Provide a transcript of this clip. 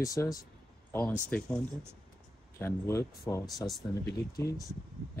Users, all stakeholders can work for sustainability.